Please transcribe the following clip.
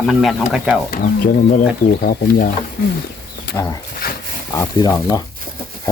มันแม่นของเขาเจ้า เอาเขียนมันมาแล้วปู่ครับผมยาว พี่น้องเนาะ